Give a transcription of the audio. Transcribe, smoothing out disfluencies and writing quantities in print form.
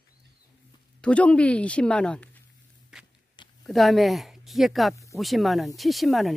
도정비 20만원, 그 다음에 기계값 50만원, 70만원.